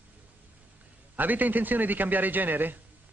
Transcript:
Avete intenzione di cambiare genere?